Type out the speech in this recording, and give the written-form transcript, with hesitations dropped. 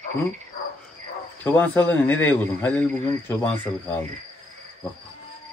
Hı? Çoban salığını nereye koydun? Halil bugün çoban salık aldı. Bak bak.